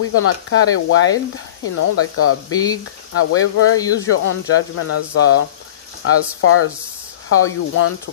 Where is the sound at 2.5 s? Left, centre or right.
Centre.